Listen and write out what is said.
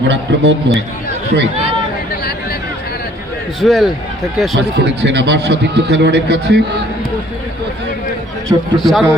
আক্রমণ নয়। জুয়েল থেকে শরীফুল। করেছেন আবার সতীর্থ খেলোয়াড়ের কাছে। ছোট্ট। সাগর।